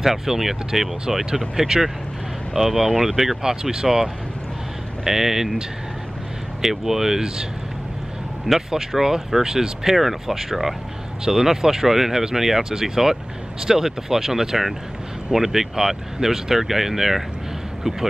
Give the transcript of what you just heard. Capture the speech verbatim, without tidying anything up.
Without filming at the table. So I took a picture of uh, one of the bigger pots we saw, and it was nut flush draw versus pair in a flush draw. So the nut flush draw didn't have as many outs as he thought, still hit the flush on the turn, won a big pot. There was a third guy in there who put